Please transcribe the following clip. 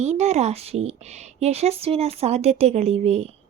ಮೀನರಾಶಿ, ಯಶಸ್ಸಿನ ಸಾಧ್ಯತೆಗಳಿವೆ.